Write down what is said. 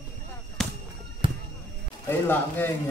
Ei la ngei.